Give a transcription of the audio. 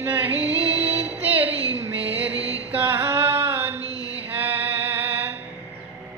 नहीं तेरी मेरी कहानी है।